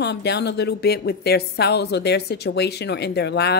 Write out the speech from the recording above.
Calm down a little bit with their selves or their situation or in their lives.